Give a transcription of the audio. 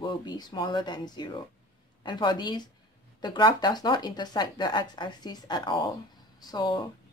will be smaller than 0. And for these, the graph does not intersect the x-axis at all. So